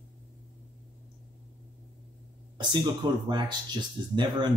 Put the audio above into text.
A single coat of wax just is never enough.